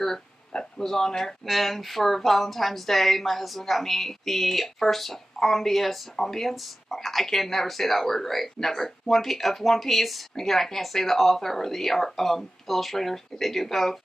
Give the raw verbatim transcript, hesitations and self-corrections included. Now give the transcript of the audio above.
That was on there. Then for Valentine's Day, my husband got me the first ambience, ambience? I can never say that word right. Never. One piece of One Piece. Again, I can't say the author or the um, illustrator if they do both.